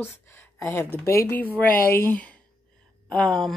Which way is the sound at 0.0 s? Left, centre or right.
Left.